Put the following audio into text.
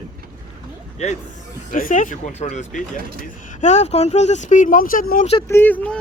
Yeah, it's safe, safe? If you control the speed, yeah, it is. Yeah, control the speed. Mamshad, Mamshad, please, no.